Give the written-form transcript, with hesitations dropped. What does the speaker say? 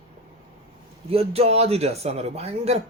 യജാതി രസമാണെന്ന് പറയുക, ഭയങ്കര.